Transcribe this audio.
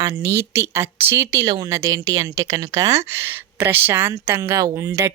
ఆ నీతి, ఆ చీటీలో ఉన్నదేంటి అంటే కనుక ప్రశాంతంగా.